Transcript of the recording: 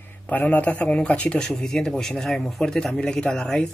Para una taza con un cachito es suficiente porque si no sabe muy fuerte, también le quita la raíz.